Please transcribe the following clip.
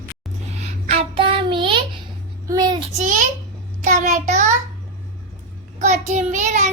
आता मी मिरची, टोमॅटो, कोथिंबीर.